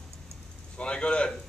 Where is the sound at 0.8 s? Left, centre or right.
Centre.